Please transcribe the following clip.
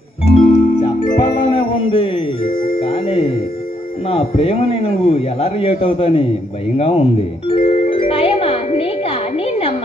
చెప్పాలనే ఉంది, కానీ నా ప్రేమని నువ్వు ఎలా రియాక్ట్ అవుతాని భయంగా ఉంది. భయమా నీకా? నీ.